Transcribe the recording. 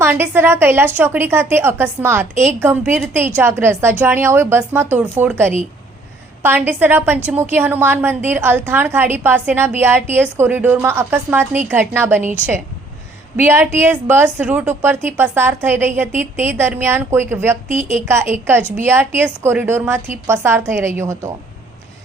પાંડેસરા કૈલાસ ચોકડી ખાતે અકસ્માત, એક ગંભીર રીતે ઇજાગ્રસ્ત, અજાણ્યાઓએ બસમાં તોડફોડ કરી. પાંડેસરા પંચમુખી હનુમાન મંદિર, અલથાણ ખાડી પાસેના બીઆરટીએસ કોરિડોરમાં અકસ્માતની ઘટના બની છે. BRTS bus route ઉપરથી પસાર થઈ રહી હતી, તે દરમિયાન કોઈક વ્યક્તિ એકાએક જ બીઆરટીએસ કોરિડોરમાંથી પસાર થઈ રહ્યો હતો.